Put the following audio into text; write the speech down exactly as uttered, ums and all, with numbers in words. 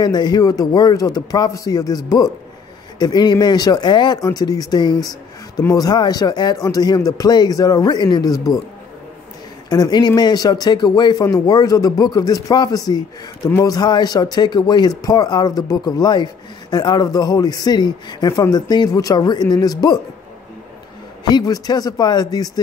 That heareth the words of the prophecy of this book, if any man shall add unto these things, the Most High shall add unto him the plagues that are written in this book. And if any man shall take away from the words of the book of this prophecy, the Most High shall take away his part out of the book of life, and out of the holy city, and from the things which are written in this book. He which testifies these things.